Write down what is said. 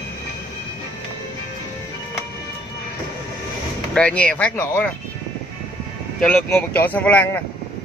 Đề nhẹ phát nổ nè. Trợ lực ngồi một chỗ sau vô lăng nè.